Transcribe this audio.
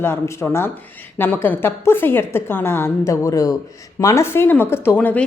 ஆரம்பிச்சிட்டோன்னா நமக்கு அந்த தப்பு செய்யறதுக்கான அந்த ஒரு மனசே நமக்கு தோணவே.